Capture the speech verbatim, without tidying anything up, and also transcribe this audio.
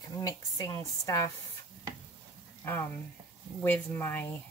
Mixing stuff um, with my